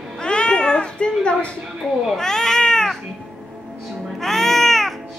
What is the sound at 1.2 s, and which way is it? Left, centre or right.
Speech, left.